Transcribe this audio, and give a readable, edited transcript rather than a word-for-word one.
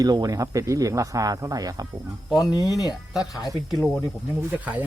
กิโลเนี่ยครับเป็ดอีเหลียงราคาเท่าไหร่อะครับผม ตอนนี้เนี่ยถ้าขายเป็นกิโลเนี่ยผมยังไม่รู้จะขายยัง